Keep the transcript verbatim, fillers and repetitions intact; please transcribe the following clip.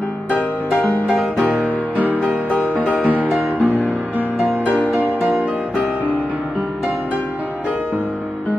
(no speech)